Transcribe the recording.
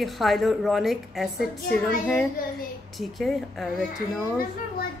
Hyaluronic acid serum है, ठीक है, रेटिनॉल।